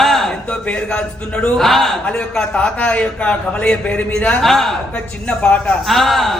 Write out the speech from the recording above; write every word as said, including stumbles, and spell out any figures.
ఎంతో పేరు గాంచుతున్నాడు. వాళ్ళ యొక్క తాత యొక్క కమలయ్య పేరు మీద ఒక చిన్న పాట. ఆ.